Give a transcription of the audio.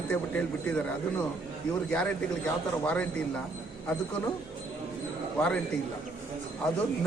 ಅಂತ ಹೇಳ್ಬಿಟ್ಟು ಹೇಳಿ ಬಿಟ್ಟಿದ್ದಾರೆ. ಅದನ್ನು ಇವ್ರ ಗ್ಯಾರಂಟಿಗಳಿಗೆ ಯಾವ ಥರ ವಾರಂಟಿ ಇಲ್ಲ, ಅದಕ್ಕೂ ವಾರಂಟಿ ಇಲ್ಲ. ಅದು.